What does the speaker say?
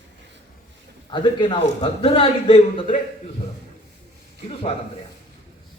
ಅದಕ್ಕೆ ನಾವು ಬದ್ಧರಾಗಿದ್ದೇವೆ ಅಂತಂದ್ರೆ ಇದು ಸ್ವತಂತ್ರ, ಇದು ಸ್ವಾತಂತ್ರ್ಯ.